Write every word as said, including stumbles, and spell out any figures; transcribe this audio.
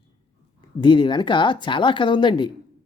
దీని వెనక చాలా కథ ఉందండి.